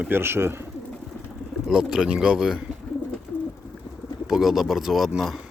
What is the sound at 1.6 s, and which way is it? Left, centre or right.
Speech, centre.